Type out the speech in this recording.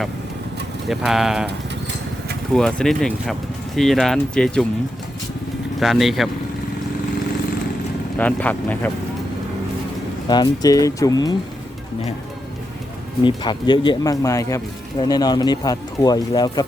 ครับ เดี๋ยวพา ทัวร์สักนิดหนึ่งครับ ที่ร้านเจจุ๋ม ร้านนี้ครับ ร้านผักนะครับ ร้านเจจุ๋มนะฮะ มีผักเยอะแยะมากมายครับ และแน่นอนวันนี้พาทัวร์อีกแล้วครับ